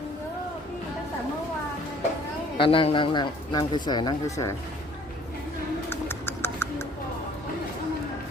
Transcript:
เยอะพี่ตั้งแต่เมื่อวานแล้ว อ่ะนั่งนั่งนั่งนั่งเฉยๆนั่งเฉยๆ